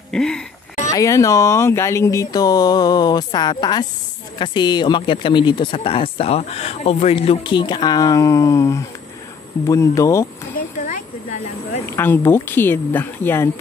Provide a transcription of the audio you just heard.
Ayan o, galing dito sa taas. Kasi umakyat kami dito sa taas. Oh, overlooking ang bundok. Ang bukid. Yan.